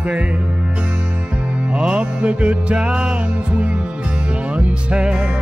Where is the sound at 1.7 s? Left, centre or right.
Right.